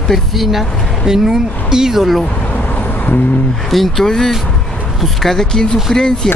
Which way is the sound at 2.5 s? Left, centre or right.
Left.